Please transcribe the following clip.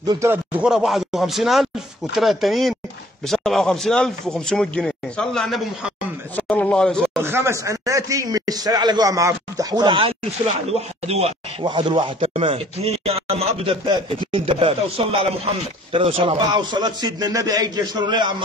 دول ثلاث دكوره ب 51000 والثلاثة التانيين ب 57500 جنيه. صلى على النبي محمد. صلى الله عليه وسلم. دول خمس اناتي مش سريع على جوع مع عبد تحويل عالي طلع على واحد واحد. واحد الواحد تمام. اثنين يا عم عبده دباب. اثنين دباب. ثلاثة وصلى على محمد. ثلاثة وصلى على أربعة وصلاة سيدنا النبي هيجي يشتروا ليه يا عم.